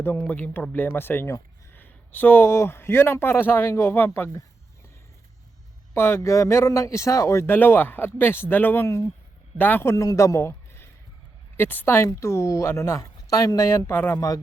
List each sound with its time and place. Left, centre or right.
0.0 s speech: left
5.9 s speech: left
9.9 s a man's voice: left